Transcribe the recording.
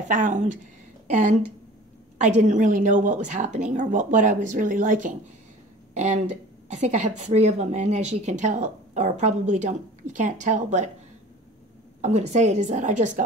Found, and I didn't really know what was happening or what I was really liking. And I think I have three of them, and as you can tell, or probably don't, you can't tell, but I'm going to say it, is that I just got